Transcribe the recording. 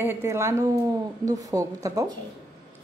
Derreter lá no fogo, tá bom? Ok.